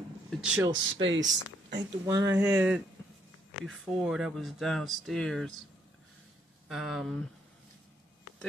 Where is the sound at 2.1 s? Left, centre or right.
Centre.